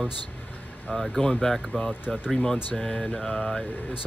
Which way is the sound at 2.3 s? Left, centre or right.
Centre.